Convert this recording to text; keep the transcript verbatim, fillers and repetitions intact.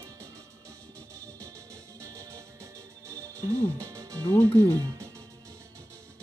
음, 로드.